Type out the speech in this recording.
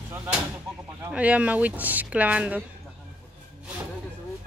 Allá Mawich clavando.